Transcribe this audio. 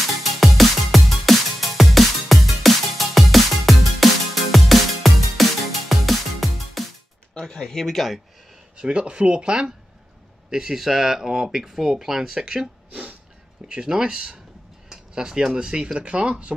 Okay, here we go. So we've got the floor plan. This is our big floor plan section, which is nice. So that's the undersea for the car. So